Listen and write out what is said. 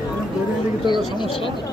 সমস্যা।